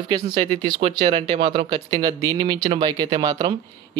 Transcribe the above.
Modifications అయితే తీసుకొచ్చారంటే మాత్రం ఖచ్చితంగా దీన్ని మించిన బైక్ అయితే మాత్రం.